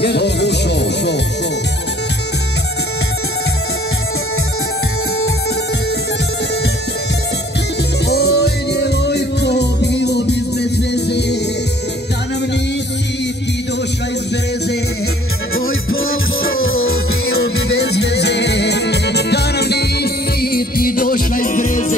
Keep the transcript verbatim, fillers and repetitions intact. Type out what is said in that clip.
Oj, djevojko, bilo bi bez veze, da nam nisi ti došla iz Breze. Oj, popo, bilo bi bez veze, da nam nisi ti došla iz Breze.